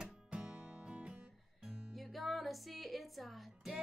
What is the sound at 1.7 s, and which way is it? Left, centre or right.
Music, centre.